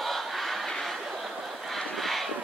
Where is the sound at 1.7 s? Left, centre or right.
Centre.